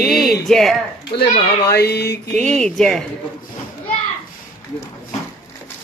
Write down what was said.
जय। बोले महामाई की जय।